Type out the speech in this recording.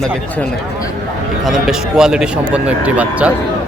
দেখছেন এখানে বেশ কোয়ালিটি সম্পন্ন একটি বাচ্চা।